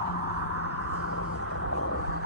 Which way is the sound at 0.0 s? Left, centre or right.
Left.